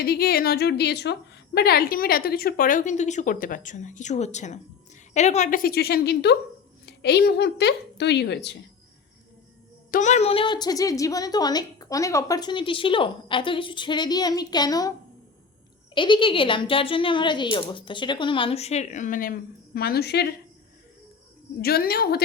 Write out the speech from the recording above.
এদিকে নজর দিয়েছো, বাট আলটিমেট এত কিছুর পরেও কিন্তু কিছু করতে পারছো না, কিছু হচ্ছে না। এরকম একটা সিচুয়েশান কিন্তু এই মুহূর্তে তৈরি হয়েছে। তোমার মনে হচ্ছে যে জীবনে তো অনেক অনেক অপরচুনিটি ছিল, এত কিছু ছেড়ে দিয়ে আমি কেন এদিকে গেলাম, যার জন্য আমার আজ এই অবস্থা। সেটা কোনো মানুষের, মানে মানুষের জন্যেও হতে।